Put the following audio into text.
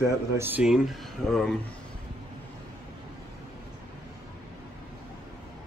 That I've seen.